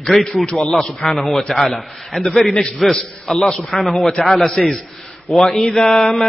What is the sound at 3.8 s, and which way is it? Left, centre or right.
Mantra, centre.